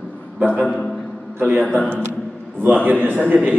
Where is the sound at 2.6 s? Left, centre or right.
Right.